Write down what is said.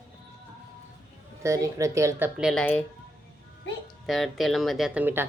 तर इकडं तेल तपलेलं आहे. तर तेलामध्ये आता मी टाक.